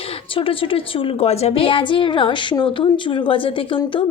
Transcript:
ছোট ছোট চুল গজাবে। পেঁয়াজের রস নতুন চুল গজাতে কিন্তু।